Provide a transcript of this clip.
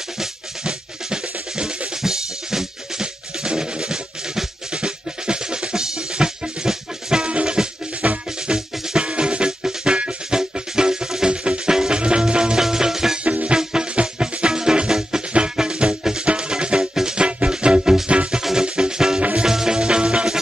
(no speech)